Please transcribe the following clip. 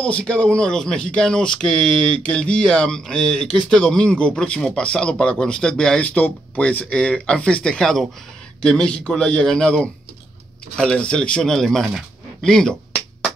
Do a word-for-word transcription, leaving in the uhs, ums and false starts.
Todos y cada uno de los mexicanos que, que el día, eh, que este domingo próximo pasado, para cuando usted vea esto, pues eh, han festejado que México le haya ganado a la selección alemana. Lindo.